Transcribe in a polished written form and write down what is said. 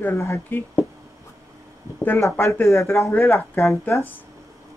Verlas aquí. Esta es la parte de atrás de las cartas.